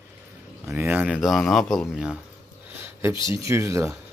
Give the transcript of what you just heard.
Hani yani daha ne yapalım ya. Hepsi 200 lira.